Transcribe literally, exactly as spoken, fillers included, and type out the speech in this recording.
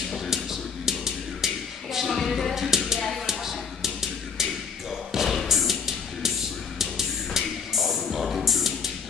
You guys want me to do it? Yeah. You wanna?